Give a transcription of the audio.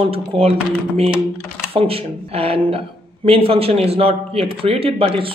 Want to call the main function, and main function is not yet created, but it's